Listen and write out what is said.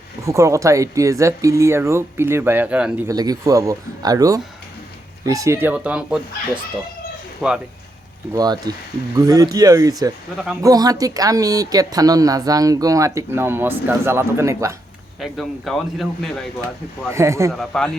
সুখৰ কথা এইটোৱে যে পিলি আৰু পিলিৰ বায়েকে ৰান্ধি পেলাই কি খুৱাব। আৰু ঋষি এতিয়া বৰ্তমান ক'ত ব্যস্ত? গুৱাহাটী। গুৱাহাটী, গুৱাহাটী হৈ গৈছে। কিবা এটা কাম। গুৱাহাটীক আমি কেথানত নাযাওঁ, গুৱাহাটীক নমস্কাৰ। জ্বালাটো কেনেকুৱা? একদম গাঁৱৰ নিচিনা সুখ নাই ভাই, গুৱাহাটী, গুৱাহাটী বহুত জ্বালা পানী।